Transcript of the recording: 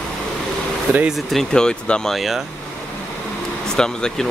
3h38 da manhã. Estamos aqui no